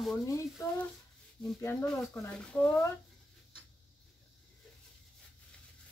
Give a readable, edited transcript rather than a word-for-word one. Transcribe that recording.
Bonitos, limpiándolos con alcohol.